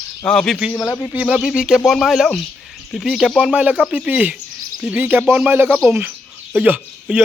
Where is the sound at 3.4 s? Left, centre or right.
Centre.